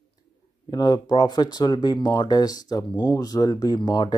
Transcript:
The profits will be modest, the moves will be modest.